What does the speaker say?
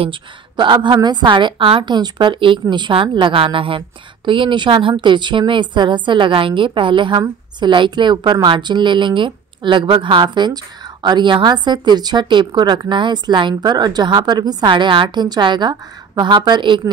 Inch. तो अब हमें 8.5 इंच पर एक निशान लगाना है। तो ये निशान हम तिरछे में इस तरह से लगाएंगे। पहले हम सिलाई के लिए ऊपर मार्जिन ले लेंगे लगभग हाफ इंच और यहाँ से तिरछा टेप को रखना है इस लाइन पर और जहाँ पर भी 8.5 इंच आएगा वहाँ पर एक।